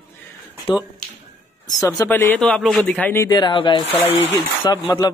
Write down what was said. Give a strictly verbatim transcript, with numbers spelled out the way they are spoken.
तो सबसे पहले ये तो आप लोगों को दिखाई नहीं दे रहा होगा साला, ये सब मतलब।